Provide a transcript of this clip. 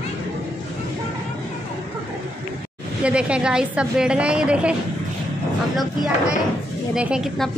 ये देखें गाइस सब बैठ गए, ये देखें हम लोग भी आ गए। ये देखें कितना।